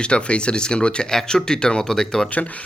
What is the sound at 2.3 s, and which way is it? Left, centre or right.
Speech, left.